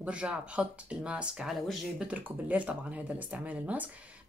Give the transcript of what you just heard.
وبرجع بحط ال mask على وجهي، بتركه بالليل طبعا هذا الاستعمال ال mask.